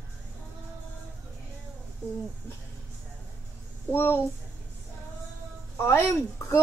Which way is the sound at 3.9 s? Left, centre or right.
Left.